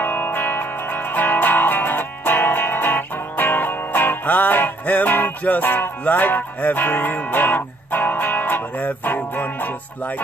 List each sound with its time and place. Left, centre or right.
0.0 s music: left